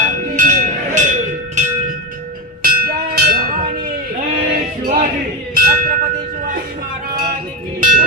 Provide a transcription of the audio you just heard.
जय भवानी, जय शिवाजी, छत्रपती शिवाजी महाराज की.